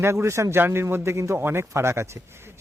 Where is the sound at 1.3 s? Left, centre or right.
Right.